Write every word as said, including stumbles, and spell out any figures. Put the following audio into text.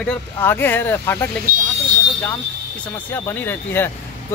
Metre आगे है फाटक, लेकिन यहाँ पर जो जाम की समस्या बनी रहती है। तो।